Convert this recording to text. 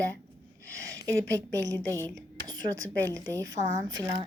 Eli pek belli değil. Suratı belli değil falan filan.